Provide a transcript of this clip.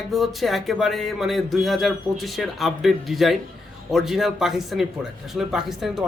থাকবে হচ্ছে একেবারে মানে 2025-এর update design, original Pakistani product. আসলে পাকিস্তানি তো।